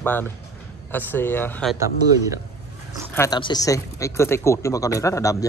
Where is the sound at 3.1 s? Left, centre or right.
Centre.